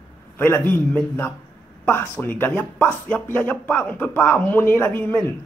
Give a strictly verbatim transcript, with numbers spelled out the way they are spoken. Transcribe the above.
Voyez, la vie humaine n'a pas son égal. Il n'y a pas, il y a, il y a pas, on ne peut pas monnayer la vie humaine.